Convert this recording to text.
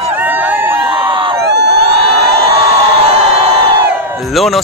Hello.